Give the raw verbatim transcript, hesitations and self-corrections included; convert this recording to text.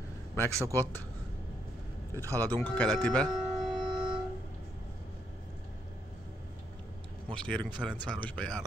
Megszokott. Úgyhogy haladunk a keletibe. Most érünk Ferencváros bejáratára.